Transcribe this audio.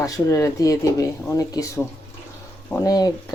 ভাসুরেরা দিয়ে দিবে অনেক কিছু, অনেক।